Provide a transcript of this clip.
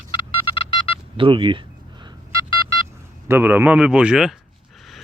Drugi. Dobra, mamy bozie.